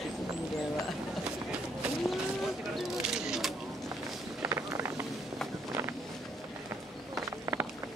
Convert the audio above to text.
これは。